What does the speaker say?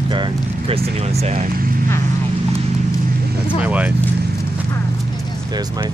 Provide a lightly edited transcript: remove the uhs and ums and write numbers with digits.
Car. Kristen, you want to say hi? Hi. That's my wife. There's my